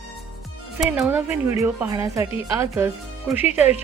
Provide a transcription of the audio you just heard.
असे नवनवीन व्हिडिओ पाहण्यासाठी आजच कृषी चर्चा.